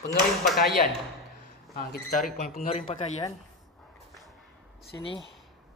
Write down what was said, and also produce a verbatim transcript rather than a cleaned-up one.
Pengering pakaian. Ha, kita tarik point pengering pakaian. Sini.